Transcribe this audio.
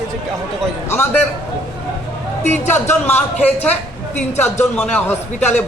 আমাদের 3-4 জন মার খেয়েছে, 3-4 জন মনে হয় হসপিটালে।